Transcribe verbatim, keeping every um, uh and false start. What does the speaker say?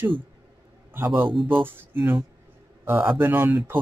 you? How about we both, you know, uh, I've been on the post.